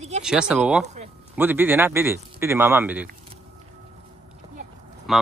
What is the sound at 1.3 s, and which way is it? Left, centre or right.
A man's voice, centre.